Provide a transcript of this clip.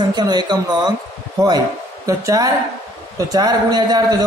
સંખ્યાનો એકમનો અંક હોય. તો 4, તો 4 ગુણ્યા 4 તો.